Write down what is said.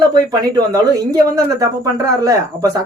போய் பண்ணிட்டு வந்தாலும் இங்க வந்து அந்த தப்பு பண்றாருல, அப்ப.